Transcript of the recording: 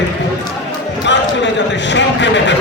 কাজগুলো যাতে সম্পূর্ণ।